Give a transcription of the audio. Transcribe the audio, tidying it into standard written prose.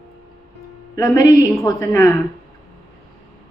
เราไม่ได้ยิงโฆษณา